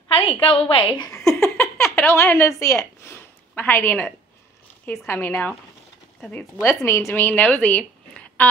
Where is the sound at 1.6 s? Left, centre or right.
Left.